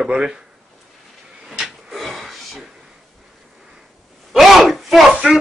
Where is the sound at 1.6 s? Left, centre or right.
Centre.